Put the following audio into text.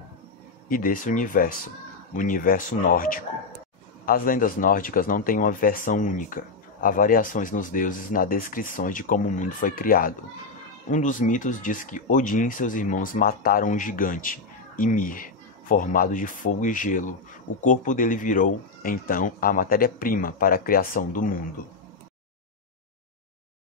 E desse universo, o universo nórdico. As lendas nórdicas não têm uma versão única. Há variações nos deuses, nas descrições de como o mundo foi criado. Um dos mitos diz que Odin e seus irmãos mataram um gigante, Ymir, formado de fogo e gelo. O corpo dele virou, então, a matéria-prima para a criação do mundo.